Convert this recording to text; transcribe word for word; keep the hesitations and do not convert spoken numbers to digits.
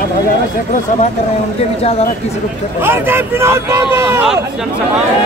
आप हजारों सैकड़ों सभा कर रहे हैं, उनके विचारधारा किस रूप से? हर जनसभा।